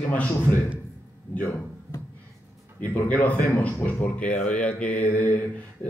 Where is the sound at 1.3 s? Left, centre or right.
Centre.